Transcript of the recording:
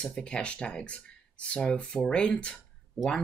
Specific hashtags. So for rent, one.